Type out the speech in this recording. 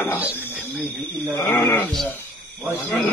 Ilmihi illa bima syaa.